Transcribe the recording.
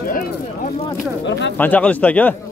Qancha qilishdi, aka?